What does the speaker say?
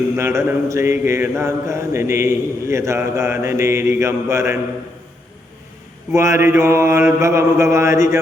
Natanam ചെയ്കേണാങ്കാനനേ യഥാകാനനേ Digambaran. വാരിജോത്ഭവമുഖവാരിജ.